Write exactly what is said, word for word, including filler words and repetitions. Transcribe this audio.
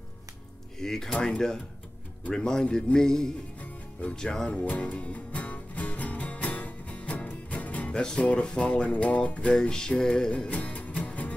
He kinda reminded me of John Wayne. That sort of falling walk they shared.